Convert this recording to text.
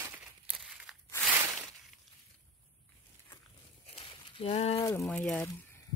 Ya, lumayan.